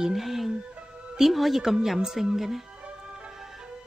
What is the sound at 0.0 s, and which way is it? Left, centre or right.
A woman's voice, centre.